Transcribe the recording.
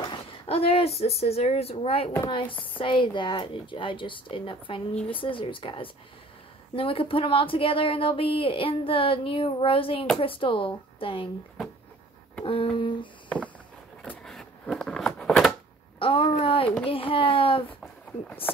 Oh, there's the scissors. Right when I say that, I just end up finding the scissors, guys. And then we could put them all together and they'll be in the new Rosie and Crystal thing. Alright, we have